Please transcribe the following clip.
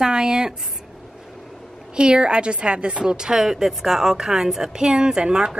Science. Here I just have this little tote that's got all kinds of pens and markers.